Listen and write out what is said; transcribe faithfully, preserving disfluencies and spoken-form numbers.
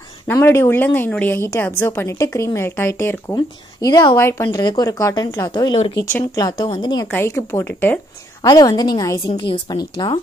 நம்மளுடைய உள்ளங்கையினுடைய ஹீட்டை அப்சர்வ் பண்ணிவிட்டு க்ரீம் மெல்ட் ஆகிட்டே இருக்கும். இதை அவாய்ட் பண்ணுறதுக்கு ஒரு காட்டன் கிளாத்தோ இல்லை ஒரு கிச்சன் கிளாத்தோ வந்து நீங்கள் கைக்கு போட்டுட்டு அதை வந்து நீங்கள் ஐசிங்க்கு யூஸ் பண்ணிக்கலாம்.